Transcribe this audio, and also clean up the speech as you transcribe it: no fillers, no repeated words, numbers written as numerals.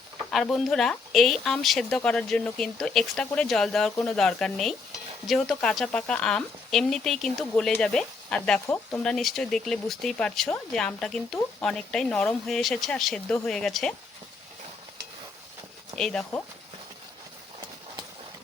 আর বন্ধুরা, এই আম সেদ্ধ করার জন্য কিন্তু এক্সট্রা করে জল দেওয়ার কোনো দরকার নেই, যেহেতু কাঁচা পাকা আম এমনিতেই কিন্তু গলে যাবে। আর দেখো, তোমরা নিশ্চয়ই দেখলে বুঝতেই পারছো যে আমটা কিন্তু অনেকটাই নরম হয়ে এসেছে আর সেদ্ধ হয়ে গেছে। এই দেখো।